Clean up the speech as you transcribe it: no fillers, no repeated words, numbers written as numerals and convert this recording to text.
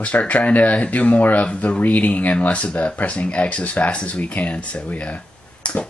We'll start trying to do more of the reading and less of the pressing X as fast as we can. So we